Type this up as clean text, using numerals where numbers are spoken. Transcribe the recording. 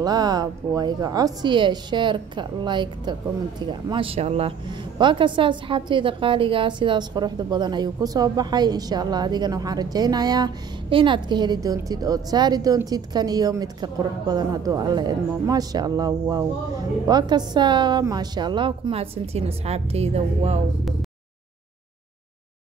Waa iga codsiye share-ka, like-ta, commentiga. Maasha Allah, waa kasta asxaabteyda qaaligaa, sidaas quruxda badan ayuu kusoo baxay. Insha Allah adigana waxaan rajeynayaa inaad ka heli doontid ood saari doontid kan iyo midka qurux badan hadduu Alla idmo. Maasha Allah, wow, waa kasaa. Maasha Allah, ku mahadsantiin asxaabteyda. Wow.